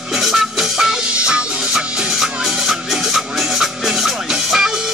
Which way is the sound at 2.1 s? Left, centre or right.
Centre.